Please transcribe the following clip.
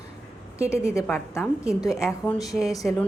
কেটে দিতে পারতাম, কিন্তু এখন সে সেলুন।